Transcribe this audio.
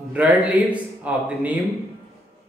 Dried leaves of the neem.